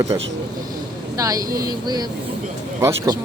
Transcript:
Теж. Да, і ви Важко?